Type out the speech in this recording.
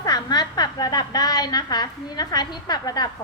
สามารถปรับระดับได้นะคะ นี่นะคะที่ปรับระดับของ